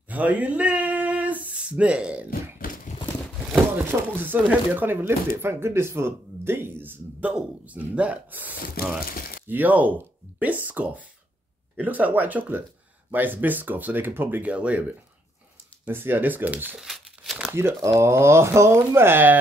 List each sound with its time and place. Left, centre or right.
0.1 s a sound: right
4.1 s speech: right
15.9 s speech: right
16.7 s crumpling: centre
17.6 s speech: right
18.9 s speech: right